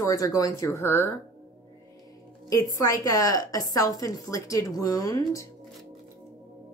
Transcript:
Swords are going through her. It's like a self-inflicted wound.